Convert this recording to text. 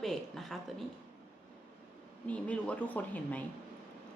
Base นะคะ ตัวนี้ นี่ไม่รู้ว่าทุกคนเห็นไหม